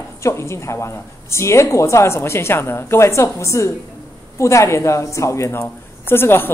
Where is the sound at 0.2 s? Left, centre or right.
Left.